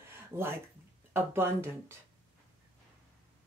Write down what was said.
Like abundant.